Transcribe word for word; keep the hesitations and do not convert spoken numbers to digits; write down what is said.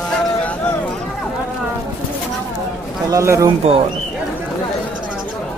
चला रूम पर।